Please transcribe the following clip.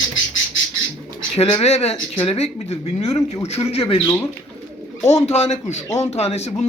Kelebeğe kelebek midir bilmiyorum ki, uçurunca belli olur. 10 tane kuş, 10 tanesi bunlar.